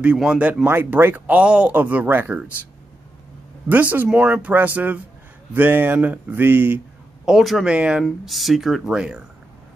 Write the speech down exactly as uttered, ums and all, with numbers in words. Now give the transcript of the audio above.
Be one that might break all of the records. This is more impressive than the Ultraman Secret Rare.